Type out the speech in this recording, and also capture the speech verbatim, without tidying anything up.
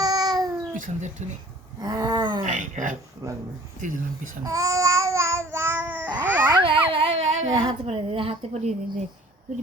পিছন দিয়ে টেনে লাগবে। দিয়ে দিলাম পিছনে। হাতে পরে দে, হাতে পরিয়ে দে।